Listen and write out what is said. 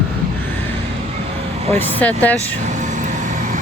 Ось це теж.